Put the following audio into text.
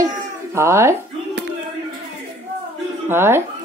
আয় আয়।